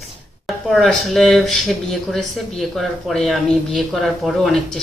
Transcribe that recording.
তারপর আসলে সে বিয়ে করেছে। বিয়ে করার পরে আমি বিয়ে করার পরেও অনেক চেষ্টা।